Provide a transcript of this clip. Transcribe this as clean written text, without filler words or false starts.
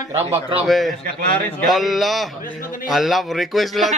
Kramba, kramba. Allah. Allah, request lang.